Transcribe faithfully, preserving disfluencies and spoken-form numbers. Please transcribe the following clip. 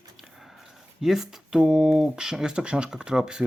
Jest tu, jest to książka, która opisuje